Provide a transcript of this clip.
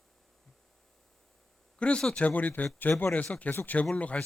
그래서 재벌에서 계속 재벌로 갈